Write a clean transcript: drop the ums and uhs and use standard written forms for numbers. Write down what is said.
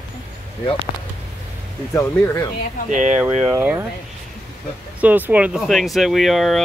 Yep. You telling me or him? There we are. So it's one of the things that we are.